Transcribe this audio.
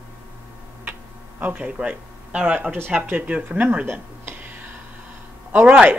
Okay, great. All right, I'll just have to do it from memory then. All right.